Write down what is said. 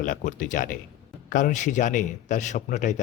করতে জানে, কারণ সে জানে তার স্বপ্নটাই।